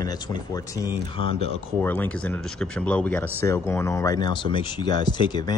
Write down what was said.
And that 2014 Honda Accord, link is in the description below. We got a sale going on right now, so make sure you guys take advantage.